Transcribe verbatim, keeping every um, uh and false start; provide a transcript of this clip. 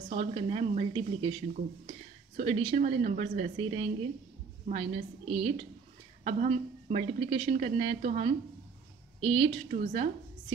Solve करना है multiplication को। सो एडिशन वाले नंबर्स वैसे ही रहेंगे, माइनस एट। अब हम मल्टीप्लिकेशन करना है तो हम एट टू ज़ा।